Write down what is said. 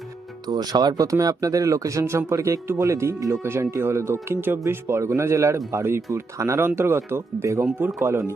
তো সবার প্রথমে আপনাদের লোকেশন সম্পর্কে একটু বলে দিই। লোকেশনটি হলো দক্ষিণ 24 পরগনা জেলার বারুইপুর থানার অন্তর্গত বেগমপুর কলোনি।